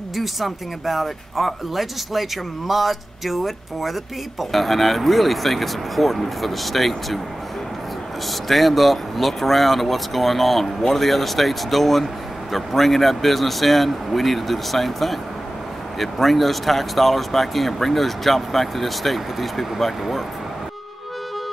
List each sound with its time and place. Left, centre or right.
0.1 s speech: centre
8.5 s speech: centre